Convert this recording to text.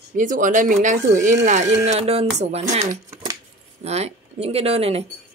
Ví dụ ở đây mình đang thử in là in đơn sổ bán hàng này. Đấy, những cái đơn này này.